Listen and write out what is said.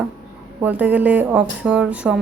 বলতে গেলে অবসর সময়।